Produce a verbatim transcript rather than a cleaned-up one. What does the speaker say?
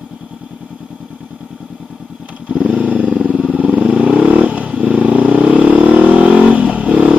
(no speech)